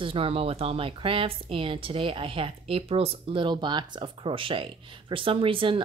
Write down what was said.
This is Norma with Allmycrafts, and today I have April's little box of crochet. For some reason,